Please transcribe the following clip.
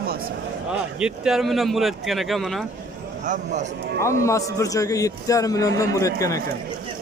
Ha, 7,5 million bo'layotgan ekan mana. Hammasi. Hammasi bir joyga 7,5 milliondan bo'layotgan ekan.